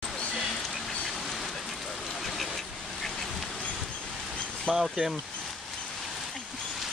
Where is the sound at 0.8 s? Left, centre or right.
Centre.